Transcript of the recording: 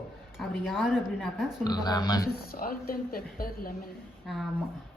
அவர் யார் அப்படின்னாக்கா சொல்லுவாங்க. Lemon. Salt and pepper lemon. ஆமாம்.